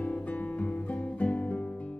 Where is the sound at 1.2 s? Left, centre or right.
Left.